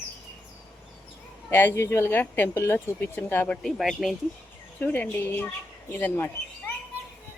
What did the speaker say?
As యూజువల్గా టెంపుల్లో చూపించాను కాబట్టి బయట నుంచి చూడండి, ఇదన్నమాట.